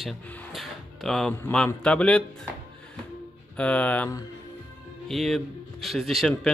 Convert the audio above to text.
To mam tablet i 65.